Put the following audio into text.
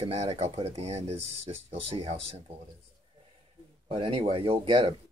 Schematic I'll put at the end is just, you'll see how simple it is. But anyway, you'll get a